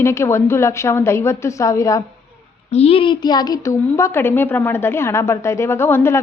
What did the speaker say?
ದಿನಕ್ಕೆ 1 ಲಕ್ಷ, ಒಂದು 50,000 ಈ ರೀತಿಯಾಗಿ ತುಂಬ ಕಡಿಮೆ ಪ್ರಮಾಣದಲ್ಲಿ ಹಣ ಬರ್ತಾಯಿದೆ. ಇವಾಗ 1 ಲಕ್ಷ.